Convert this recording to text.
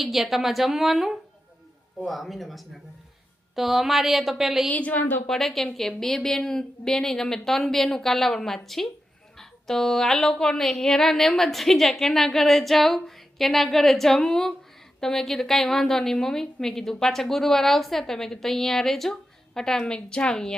ગયા તમારે જમવાનું? ઓ અમીના માસીના ઘરે. તો અમારે તો પહેલાં એ જ વાંધો પડે, કેમ કે બે બેન, બે નહીં, અમે ત્રણ બેનું કાલાવડમાં જ છીએ. તો આ લોકોને હેરાન એમ જ થઈ જાય, કેના ઘરે જાઉં, કેના ઘરે જમવું. તો મેં કીધું કાંઈ વાંધો નહીં મમ્મી, મેં કીધું પાછા ગુરુવાર આવશે તો મેં કીધું અહીંયા રહેજો, અટાણે મેં જાઉં અહીંયા.